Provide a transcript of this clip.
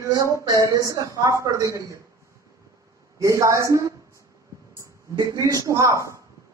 है वो पहले से हाफ कर दी गई है। यही कहा है इसमें, decrease to half.